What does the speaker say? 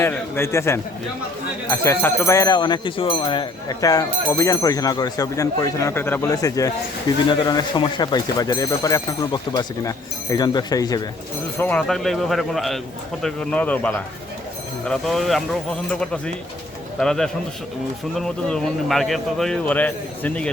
দায়িত্বে আছেন? আচ্ছা, ছাত্র ভাইয়েরা অনেক কিছু মানে একটা অভিযান পরিচালনা করেছে। অভিযান পরিচালনা করে তারা বলেছে যে বিভিন্ন ধরনের সমস্যা পাইছে বাজারে। এ ব্যাপারে আপনার কোনো বক্তব্য আছে কিনা একজন ব্যবসায়ী হিসেবে? সমস্যা থাকলে এই ব্যাপারে কোনো পদক্ষেপ নেওয়া দেওয়া বালা। তারা তো আমরাও পছন্দ করতেছি, তারা যে সুন্দর সুন্দর মতো মার্কেট তো তৈরি করে সিন্ডিকেট।